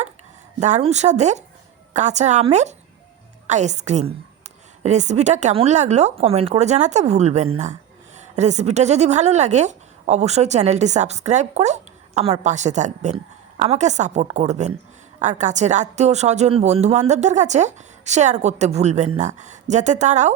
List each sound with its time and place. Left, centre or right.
0.6 s a woman's voice: right